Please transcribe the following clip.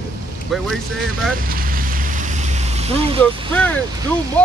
Wait, what you say about it? Through the Spirit do more.